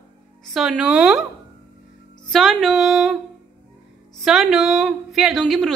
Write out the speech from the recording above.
सोनू सोनू सोनू, फिर दूंगी।